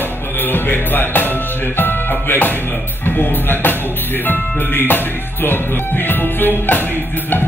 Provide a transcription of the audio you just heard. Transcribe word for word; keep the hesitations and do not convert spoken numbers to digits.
A little bit like ocean, I'm regular, moves like the ocean. The Leeds City stalker. People too, Leeds is a